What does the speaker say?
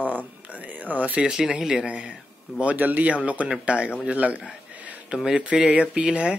Seriously नहीं ले रहे हैं। बहुत जल्दी हम लोग को निपटाएगा मुझे लग रहा है। तो मेरी फिर यही अपील है।